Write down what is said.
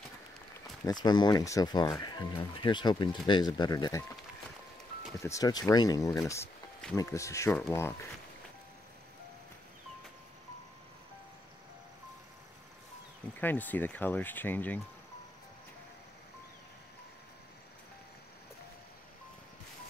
That's my morning so far, and here's hoping today's a better day. If it starts raining, we're going to make this a short walk. You can kind of see the colors changing.